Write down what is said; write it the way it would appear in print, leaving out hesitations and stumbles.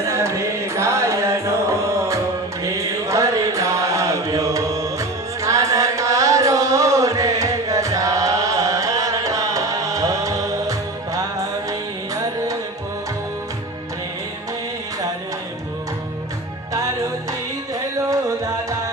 ગાયનો ઘી ભરી લાવ્યો, સ્નાન કરો ને ગજાનના. ભાવે અર્પો, પ્રેમે અર્પો, તારો દીધેલો દાદા.